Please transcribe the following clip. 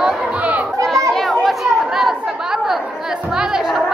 Он умеет. Мне очень понравился батл Смайла и.